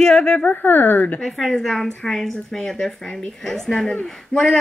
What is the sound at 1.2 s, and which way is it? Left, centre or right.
A woman's voice, centre.